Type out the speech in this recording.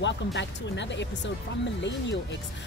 Welcome back to another episode from Millennial X.